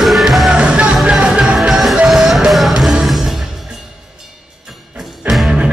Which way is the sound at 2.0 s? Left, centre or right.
Centre.